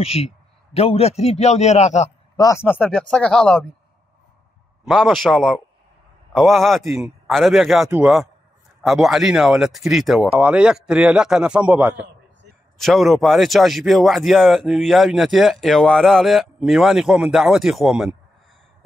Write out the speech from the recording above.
گەورەترین پیاو لە عێراقا ڕاستمە سەر بێ قسەکە خاڵاوی. مامە شاڵاو ئەوە هاتین عەرەبێک هاتووە ئەبوو عەلی ناوە لە تکریتەوە، ئەواڵێ یەک ترێلە قەنەفەم بۆ بارکە، چەورە و پارەی چاشی پێ وەعد یاوی نەتێ، ئێوارە ئەڵێ میوانی خۆ من، داوەتی خۆ من.